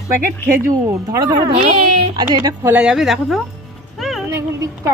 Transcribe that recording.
Packet খেজুর, ধরো ধরো ধরো। আচ্ছা এটা খোলা যাবে দেখো তো।